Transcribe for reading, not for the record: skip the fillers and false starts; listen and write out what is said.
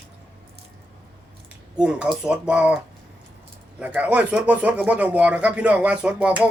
กุ้งเขาสดบอ แล้วก็โอ้ยสดบ่สดก็บ่ต้องบอกนะครับ พี่น้องว่าสดบ่เพราะ